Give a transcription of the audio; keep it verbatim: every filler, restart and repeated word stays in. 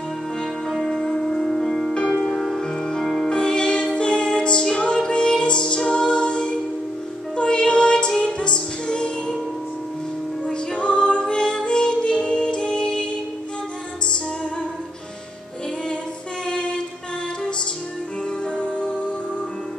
If it's your greatest joy or your deepest pain, or you're really needing an answer, if it matters to you.